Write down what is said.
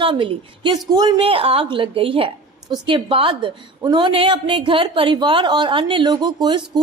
मिली कि स्कूल में आग लग गई है। उसके बाद उन्होंने अपने घर परिवार और अन्य लोगों को स्कूल।